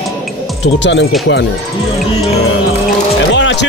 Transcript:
Tukutane Mkwakwani. Bwana.